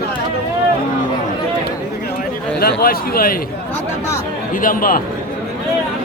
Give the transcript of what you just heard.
এটার বয়স কি ভাই? কি দাম বা?